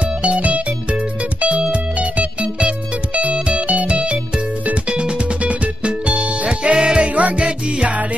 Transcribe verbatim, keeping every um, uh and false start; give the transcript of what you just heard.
Rekere igwa ngĩnjiarĩ.